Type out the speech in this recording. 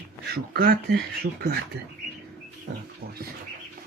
Шукати, шукати. Так, ось.